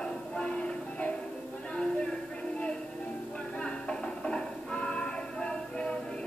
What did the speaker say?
When other friendships forgot, ours will still be.